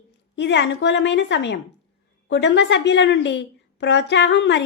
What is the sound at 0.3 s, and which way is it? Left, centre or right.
A woman's voice, left.